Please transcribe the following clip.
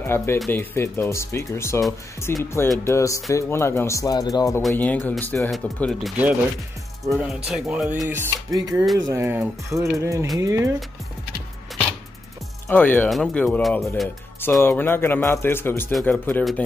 I bet they fit those speakers. So CD player does fit. We're not going to slide it all the way in because we still have to put it together. We're going to take one of these speakers and put it in here. Oh yeah, and I'm good with all of that. So we're not going to mount this because we still got to put everything.